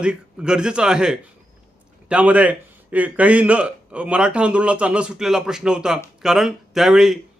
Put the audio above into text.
अधिक गरजेचं आहे. त्यामध्ये काही न मराठा आंदोलनाचा न सुटलेला प्रश्न होता, कारण त्यावेळी.